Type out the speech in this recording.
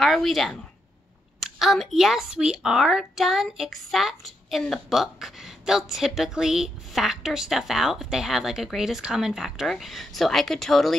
Are we done? Yes, we are done, except in the book, they'll typically factor stuff out if they have like a greatest common factor. So I could totally